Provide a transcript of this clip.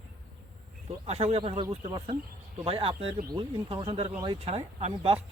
তো আশা করি আপনারা সবাই বুঝতে পারছেন। তো ভাই, আপনাদেরকে ভুল ইনফরমেশন দেওয়ার কোনো আমার ইচ্ছা নাই। আমি বাস্তব।